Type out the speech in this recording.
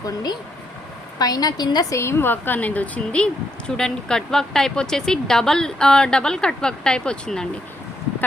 పైన కింద same work అనేది వచ్చింది చూడండి. Cut work type వచ్చేసి double cut work type వచ్చిందండి.